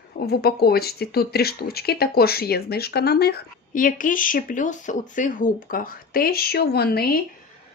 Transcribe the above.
В упаковочці тут три штучки, також є знижка на них. Який ще плюс у цих губках? Те, що вони